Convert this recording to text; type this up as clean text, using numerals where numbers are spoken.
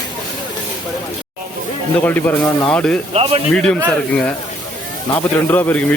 இந்த குவாலிட்டி பாருங்க, நாடு மீடியம் சரக்குங்க. 42 ரூபா போயிருக்கு.